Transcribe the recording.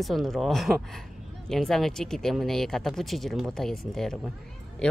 손으로 영상을 찍기 때문에 갖다 붙이지를 못하겠습니다, 여러분.